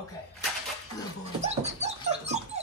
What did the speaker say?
Okay. Good boy.